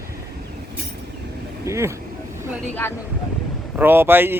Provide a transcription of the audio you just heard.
เหลืออีกอันหนึ่ง รอไป